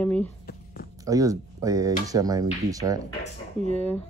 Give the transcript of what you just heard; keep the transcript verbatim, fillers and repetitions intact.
Miami. Oh, you was, oh yeah, you said Miami Beach, right? Yeah.